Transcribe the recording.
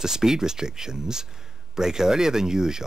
To speed restrictions, brake earlier than usual.